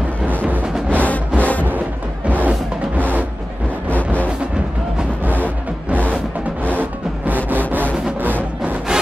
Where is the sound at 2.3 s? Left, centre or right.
Right.